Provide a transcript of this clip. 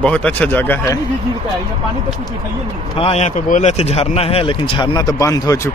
बहुत अच्छा जगह है। पानी भी गिरता है यहाँ, पानी तो कुछ दिखाइए नहीं। हाँ, यहाँ पे बोल रहे थे झरना है, लेकिन झरना तो बंद हो चुका।